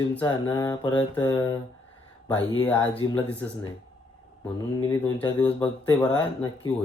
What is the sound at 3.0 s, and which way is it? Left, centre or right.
Speech, left.